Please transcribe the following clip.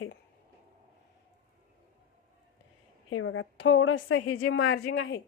हे बघा, थोडंसं हे जे मार्जिन आहे.